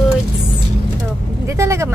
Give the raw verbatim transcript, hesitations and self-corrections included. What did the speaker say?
So, hindi talaga.